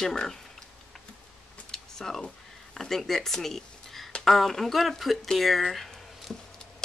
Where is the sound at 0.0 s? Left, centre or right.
Centre.